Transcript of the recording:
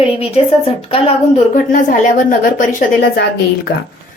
विजेचा झटका लागून दुर्घटना झाल्यावर नगर परिषदेला जाग येईल का?